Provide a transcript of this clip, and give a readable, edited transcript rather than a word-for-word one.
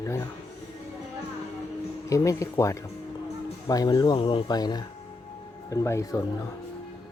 ด้วยเนาะ เอ๊ะไม่ได้กวาดหรอก ใบมันร่วงลงไปนะ เป็นใบสนเนาะ